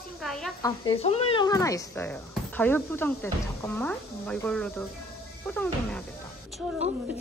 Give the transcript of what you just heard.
신가요? 아, 네, 선물용 하나 있어요. 다이어 포장대 잠깐만. 엄마 이걸로도 포장 좀 해야겠다.